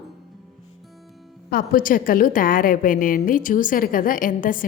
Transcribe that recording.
పప్పు చెక్కలు తయారైపోయినాయండి. చూసారు కదా ఎంత.